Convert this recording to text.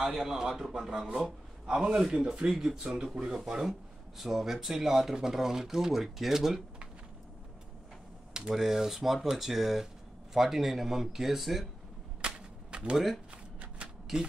யார் யாரெல்லாம் ஆர்டர் பண்ணுறாங்களோ அவங்களுக்கு இந்த ஃப்ரீ கிஃப்ட்ஸ் வந்து கொடுக்கப்படும். ஸோ வெப்சைட்டில் ஆர்டர் பண்ணுறவங்களுக்கு ஒரு கேபிள், ஒரு smart watch 49 mm case, ஒரு கீ.